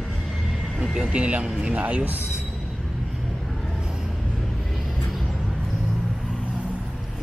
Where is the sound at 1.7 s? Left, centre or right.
Right.